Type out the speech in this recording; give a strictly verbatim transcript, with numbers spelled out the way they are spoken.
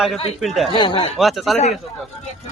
আগে ফিল্ডটা। হ্যাঁ হ্যাঁ। ও আচ্ছা, তাহলে ঠিক আছে।